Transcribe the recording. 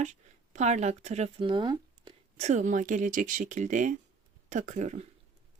Parlak tarafını tığıma gelecek şekilde takıyorum.